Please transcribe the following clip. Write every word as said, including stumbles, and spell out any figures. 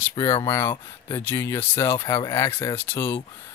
Spirit realm that you yourself have access to.